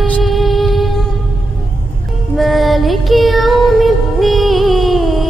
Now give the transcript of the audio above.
مالك يوم الدين.